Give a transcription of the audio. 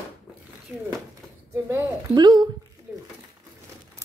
Two. The red. Blue. Blue.